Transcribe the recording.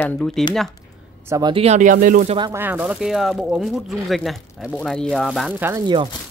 Đèn đuôi tím nhá. Sản phẩm tiếp theo thì em lên luôn cho bác mã hàng đó là cái bộ ống hút dung dịch này. Đấy, bộ này thì bán khá là nhiều.